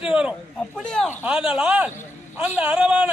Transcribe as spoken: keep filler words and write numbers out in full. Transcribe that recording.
வரும். அப்படியா? ஆதலால் அந்த அரவானை.